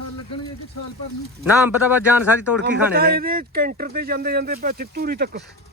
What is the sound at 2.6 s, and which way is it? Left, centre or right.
Speech, right.